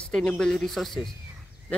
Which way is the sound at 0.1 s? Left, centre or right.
Centre.